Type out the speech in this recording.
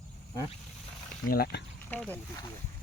นะ นี่แหละ ได้เด็ด